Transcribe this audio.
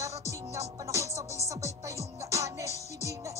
Darating ang panahon, sabay-sabay tayong aani. Hindi na.